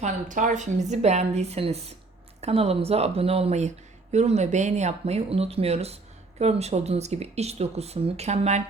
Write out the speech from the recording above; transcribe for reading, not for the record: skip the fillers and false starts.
Efendim, tarifimizi beğendiyseniz kanalımıza abone olmayı, yorum ve beğeni yapmayı unutmuyoruz. Görmüş olduğunuz gibi iç dokusu mükemmel.